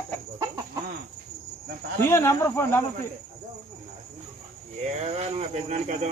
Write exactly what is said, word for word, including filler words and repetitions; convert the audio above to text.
తీయ number phone number తీ. ఏదో.